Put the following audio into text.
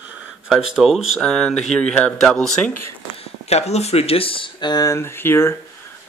5 stalls, and here you have double sink, couple of fridges, and here